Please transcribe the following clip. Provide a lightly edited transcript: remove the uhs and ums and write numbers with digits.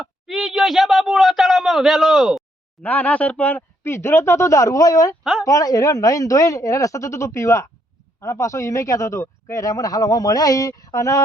પી ગયો છે બાબુડો તળાવમાં વેલો. ના ના સરપંચ, પીધેલો જ નતો, દારૂ હોય. હા? પણ એને નહીન ધોઈને એને રસ્તા જતો હતો પીવા, અને પાછો ઈમે કહેતો હતો કે એને મને હાલ હવા મળ્યા હી અને.